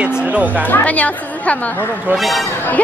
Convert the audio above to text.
椰子肉干。那你要试试看吗？某种图片。你可